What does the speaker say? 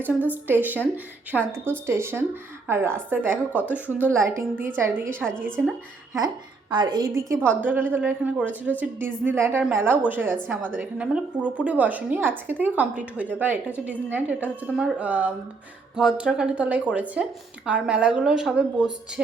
হচ্ছে আমাদের station, Shantipur station. আর রাস্তায় দেখো কত সুন্দর লাইটিং দিয়ে চারিদিকে সাজিয়েছে না? হ্যাঁ। আর এইদিকে ভদ্রকালীতলার এখানে করেছিল হচ্ছে ডিজনিল্যান্ড, আর মেলাও বসে গেছে আমাদের এখানে, মানে পুরোপুরি বসেনি, আজকে থেকে কমপ্লিট হয়ে যাবে। আর এটা হচ্ছে ডিজনিল্যান্ড, এটা হচ্ছে তোমার ভদ্রকালীতলায় করেছে। আর মেলাগুলো সবে বসছে।